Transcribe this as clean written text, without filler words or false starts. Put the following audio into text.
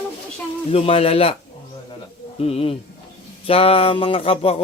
Lumalala. Sa mga kapwa ko.